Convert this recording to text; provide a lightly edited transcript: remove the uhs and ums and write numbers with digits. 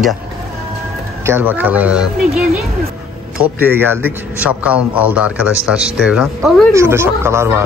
Gel. Gel bakalım. Bir geleyim mi? Toplu'ya geldik. Şapka aldı arkadaşlar Devran. Olur mu? Şurada şapkalar var.